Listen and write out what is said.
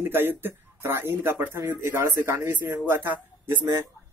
का युद्ध तराइन का प्रथम युद्ध 1191 ईस्वी में हुआ था, जिसमें